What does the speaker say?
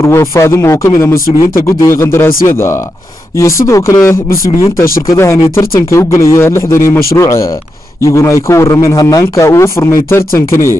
Faadimo oo ka mid ah mas-uuliyiinta guddiga qandaraasyada iyo sidoo kale mas-uuliyiinta shirkadahani tartanka u gelaya lixdanii mashruuce, iyaguna ay ka warrameen hanaanka uu furmay tartankani.